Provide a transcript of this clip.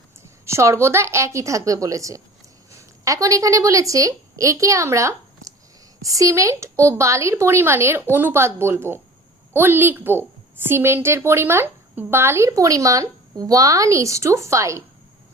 সর্বদা একই থাকবে বলেছে। এখন এখানে বলেছে একে আমরা সিমেন্ট ও বালির পরিমাণের অনুপাত বলবো ও লিখব। সিমেন্টের পরিমাণ বালির পরিমাণ 1:5।